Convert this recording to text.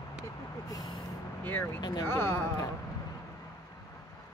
Here we And I'm giving her a pet. go.